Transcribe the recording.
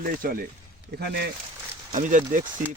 চলে। এখানে আমি যা দেখছি।